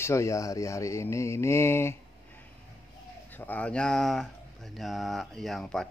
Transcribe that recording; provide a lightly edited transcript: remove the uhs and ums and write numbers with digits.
Ya hari-hari ini soalnya banyak yang pada.